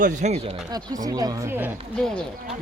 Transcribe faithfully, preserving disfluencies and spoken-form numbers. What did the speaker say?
가지 생이잖아요. 아, 구슬같이. 네.